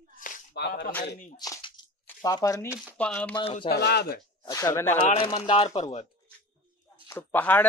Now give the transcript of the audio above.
पापहरनी। पापहरनी तालाब है। अच्छा, मैंने पहाड़ है मंदार पर्वत। तो पहाड़।